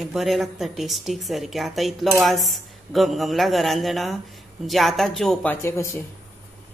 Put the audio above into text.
बरें लागता टेस्टीक सारकें. आतां इतलो वास घमघमला घरान जाणा, म्हणजे आतां जेवपाचें कशें.